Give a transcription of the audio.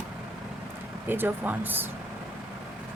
Page of Wands.